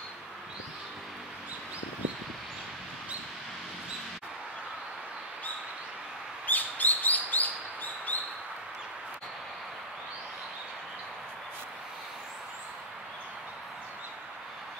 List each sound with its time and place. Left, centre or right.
6.4 s bird: left